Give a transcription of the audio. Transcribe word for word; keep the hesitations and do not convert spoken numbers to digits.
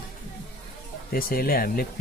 त्यसैले हामीले।